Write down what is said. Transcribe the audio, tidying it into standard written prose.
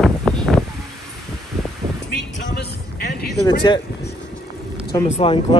Meet Thomas and his To the tip, Thomas Line Club.